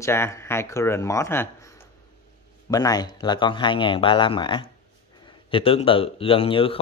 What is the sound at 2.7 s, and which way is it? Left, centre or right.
A man's voice, centre.